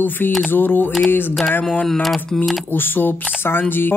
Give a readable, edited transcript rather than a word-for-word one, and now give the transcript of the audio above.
Luffy, Zoro, Ace, Gaimon, Nami, Usopp, Sanji.